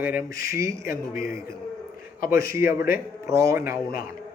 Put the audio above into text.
പകരം ഷീ എന്നുപയോഗിക്കുന്നു. അപ്പോൾ ഷീ അവിടെ പ്രോനൗണാണ്.